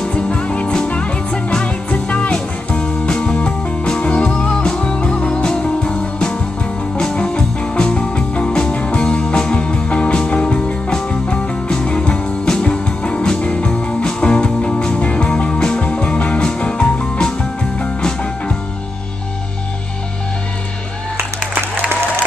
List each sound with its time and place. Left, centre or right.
0.0 s music: left
21.7 s applause: right